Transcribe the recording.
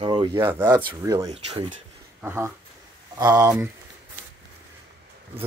Oh yeah, that's really a treat. Uh-huh. The